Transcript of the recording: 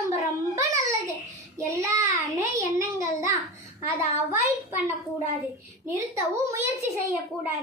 ரொம்ப ரொம்ப நல்லது. எல்லாமே எண்ணங்கள் தான். அதை அவாய்ட் பண்ணக்கூடாது, நிறுத்தவும் முயற்சி செய்யக்கூடாது.